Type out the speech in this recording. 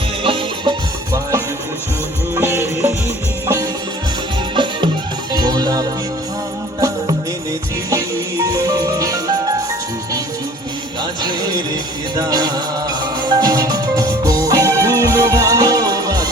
বাজবো শুধুই। গোলাপি খামটা এনেছি, চুপি চুপি কাছে রেখে দাও। কোন ফুল ভালোবাসা।